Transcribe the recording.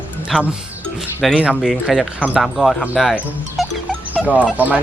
ทำแต่นี่ทำเองใครอยากทำตามก็ทำได้ ก็ประมาณ